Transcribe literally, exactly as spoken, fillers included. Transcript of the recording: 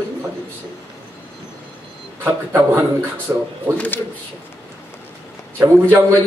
좀 봐주세요. 갚겠다고 하는 각서 고지서를 주세요. 재무부 장관.